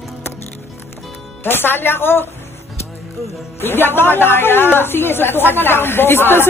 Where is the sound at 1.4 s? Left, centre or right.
Left.